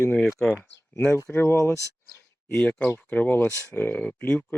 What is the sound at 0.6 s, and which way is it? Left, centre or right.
Speech, centre.